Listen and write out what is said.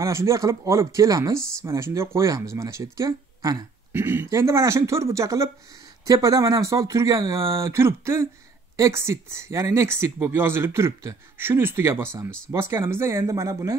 Mana shunday qilib olib kelamiz, mana shunday qo'yamiz mana shu yerga. Ana. Endi mana shuni to'rt burchak qilib tepada mana misol turibdi. Exit, ya'ni nexit bo'lib yozilib turibdi. Shuni ustiga bosamiz. Bosganimizda endi mana buni.